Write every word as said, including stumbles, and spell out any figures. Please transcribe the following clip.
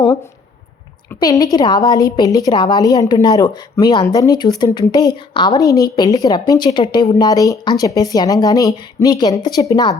పెళ్ళికి రావాలి, పెళ్ళికి రావాలి అంటున్నారు. మీ అందరినీ చూస్తుంటుంటే అవనిని పెళ్ళికి రప్పించేటట్టే ఉన్నారే అని చెప్పేసి అనగానే, నీకెంత చెప్పినా.